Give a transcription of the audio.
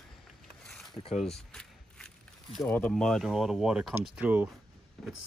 Because all the mud and all the water comes through. It's